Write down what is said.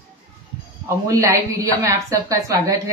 Amul live video में आप सबका स्वागत है।